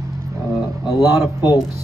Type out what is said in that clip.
A lot of folks.